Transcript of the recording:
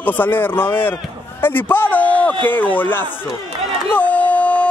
Salerno, a ver. ¡El disparo! ¡Qué golazo! ¡Gol!